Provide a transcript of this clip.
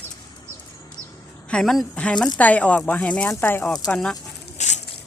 ให้มันไตออกบ่ให้แม่นไตออกก่อนเนาะ